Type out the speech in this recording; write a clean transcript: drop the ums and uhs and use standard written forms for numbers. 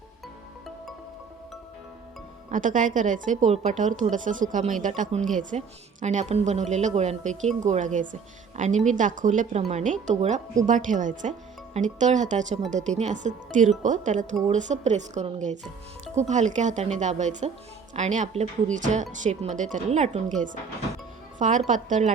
आता काय करायचं आहे, पोळपाटावर थोडासा सुका मैदा टाकून घ्यायचा आहे आणि आपण बनवलेल्या गोळ्यांपैकी एक गोळा घ्यायचा आहे आणि मी दाखवल्याप्रमाणे तो गोळा उभा ठेवायचा आहे आणि तळ हाताच्या मदतीने असं तिरपं त्याला थोडंसं प्रेस करून घ्यायचं आहे. खूप हलक्या हाताने दाबायचं आणि आपल्या पुरीच्या शेपमध्ये त्याला लाटून घ्यायचं. फार पातळ.